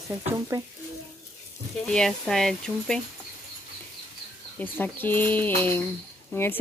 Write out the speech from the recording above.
El chumpe. Y ya está el chumpe. Está aquí en el